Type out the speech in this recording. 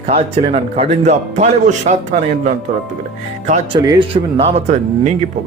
காய்ச்சலை நான் கடிந்து அப்பாலே போ சாத்தானே என்று நான் துரத்துகிறேன். காய்ச்சல் இயேசுவின் நாமத்தில் நீங்கி போக.